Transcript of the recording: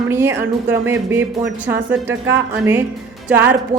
અનુક્રમે 2.66% અને 4.